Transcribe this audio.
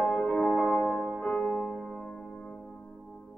(no speech)